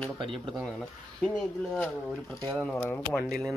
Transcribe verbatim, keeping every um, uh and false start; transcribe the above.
കൂടെ പരിചയപ്പെടുത്തുന്നതാണ്. പിന്നെ ഇതിൽ ഒരു പ്രത്യേകത എന്ന് പറയുന്നത് നമുക്ക് വണ്ടിയിൽ നിന്ന്.